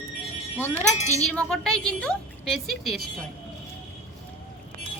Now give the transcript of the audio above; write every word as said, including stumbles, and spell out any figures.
বন্ধুরা, চিনির মকরটাই কিন্তু বেশি টেস্ট হয়।